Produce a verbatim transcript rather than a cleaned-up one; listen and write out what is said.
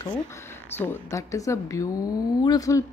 So that is a beautiful.